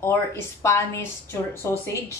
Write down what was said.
Or Spanish sausage.